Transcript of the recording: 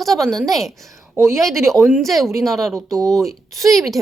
찾아봤는데 이 아이들이 언제 우리나라로 또 수입이